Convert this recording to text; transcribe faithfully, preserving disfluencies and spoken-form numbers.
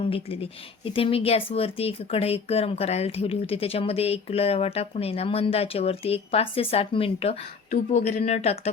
घेतलेली. इथे मी गॅसवरती एक कढई गरम करायला ठेवली होती. त्याच्यामध्ये एक किलो रवा टाकून आहे ना, मंद आचेवरती एक पाच ते सात मिनटं तूप वगैरे न टाकता.